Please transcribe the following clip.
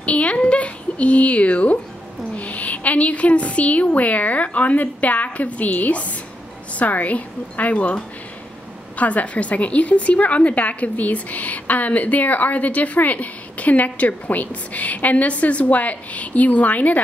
And U. And you can see where on the back of these, sorry, I will pause that for a second. You can see where on the back of these, there are the different connector points. And this is what you line it